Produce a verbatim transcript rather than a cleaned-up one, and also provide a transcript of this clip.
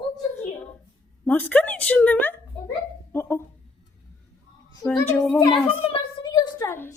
Yazıyor. Maskenin içinde mi? Evet. Aa. Bence olamaz. Telefon numarasını göstermiş.